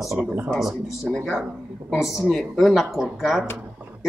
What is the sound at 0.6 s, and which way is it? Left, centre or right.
Speech, centre.